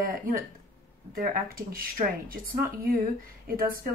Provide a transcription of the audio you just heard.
You know, they're acting strange. It's not you. It does feel